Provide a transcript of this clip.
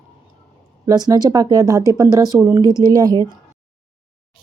लसणाच्या पाकळ्या 10 ते 15 सोलून घेतलेल्या आहेत.